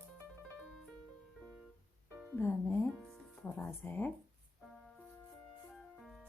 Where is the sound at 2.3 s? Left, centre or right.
Left.